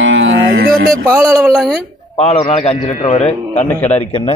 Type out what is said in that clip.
இது வந்து பால் அளவுலாங்க? பால் ஒரு நாளைக்கு 5 லிட்டர் வரும். கண்ணு கிடாரி கண்ணு.